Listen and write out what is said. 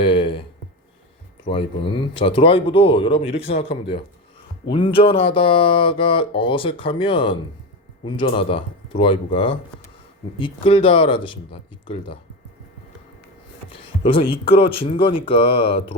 Driven. 자, 드라이브도 여러분 이렇게 생각하면 돼요. 운전하다가 어색하면 운전하다, 드라이브가 이끌다라는 뜻입니다. 이끌다. 여기서 이끌어진 거니까.